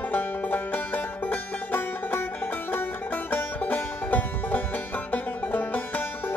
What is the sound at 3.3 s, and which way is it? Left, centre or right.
Music, left.